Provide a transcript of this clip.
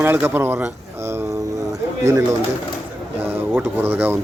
நாளுக்கு அப்புறம் வர்றேன். யூனியனில் வந்து ஓட்டு போடுறதுக்காக வந்து.